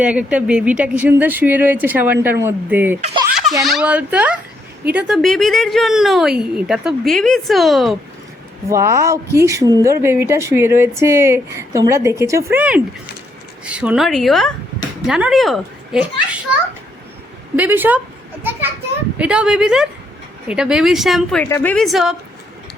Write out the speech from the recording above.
এক একটা বেবিটা কি সুন্দর শুয়ে রয়েছে সাবানটার মধ্যে। কেন বলতো? এটা তো বেবিদের জন্যই, এটা তো baby soap. Wow, কি সুন্দর বেবিটা শুয়ে রয়েছে। তোমরা দেখেছো ফ্রেন্ড? শোনো রিও, জানো Rio, baby soap, এটাও বেবিদের, এটা বেবি শ্যাম্পু, এটা বেবি সোপ।